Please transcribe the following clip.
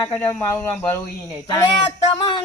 કદાચ મારું નામ ભરવું ઈ નહીં. અરે તમા.